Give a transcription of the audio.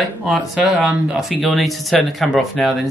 Alright, sir, I think you'll need to turn the camera off now then,